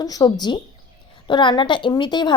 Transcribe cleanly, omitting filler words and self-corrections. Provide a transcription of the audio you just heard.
সবজি। তো রান্নাটা এমনিতেই ভালো।